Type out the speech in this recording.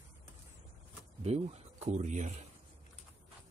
Był kurier.